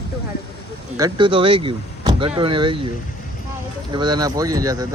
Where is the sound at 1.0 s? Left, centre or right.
Centre.